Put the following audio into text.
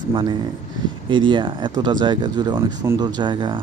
মানে এরিয়া, এতটা জায়গা জুড়ে অনেক সুন্দর জায়গা।